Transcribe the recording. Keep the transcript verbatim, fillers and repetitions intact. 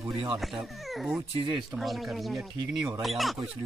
बुरी हालत है, बहुत चीज़ें इस्तेमाल कर ली है, ठीक नहीं हो रहा यार कोई।